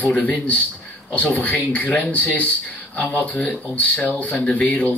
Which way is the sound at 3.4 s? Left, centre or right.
Left.